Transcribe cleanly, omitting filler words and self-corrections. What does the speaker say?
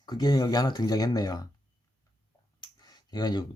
그게 여기 하나 등장했네요. 제가 이제.